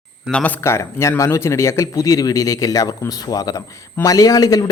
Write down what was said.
നമസ്കാരം, ഞാൻ മനോജ് നെടിയാക്കൽ. പുതിയൊരു വീഡിയോയിലേക്ക് എല്ലാവർക്കും സ്വാഗതം. മലയാളികളുടെ